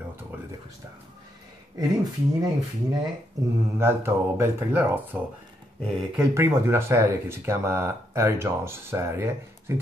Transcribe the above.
Molto voglia di acquistarlo. Ed infine un altro bel thrillerozzo, che è il primo di una serie che si chiama Harry Jones serie, si